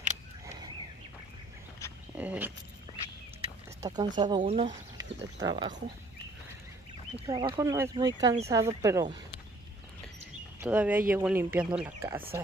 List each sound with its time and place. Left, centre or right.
2.1 s speech: centre
3.3 s a sound: centre
4.4 s speech: centre
7.2 s speech: centre
10.6 s speech: centre